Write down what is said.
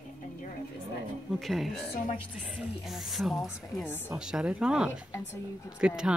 In Europe is that Okay. there's so much to see in a small space. I'll shut it off. And so you could Good time.